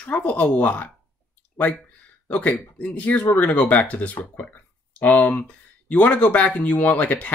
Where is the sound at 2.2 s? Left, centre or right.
Left.